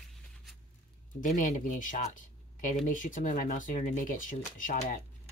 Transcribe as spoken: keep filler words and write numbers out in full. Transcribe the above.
They may end up getting shot. Okay, they may shoot somebody with my mouse here and they may get shoot, shot at.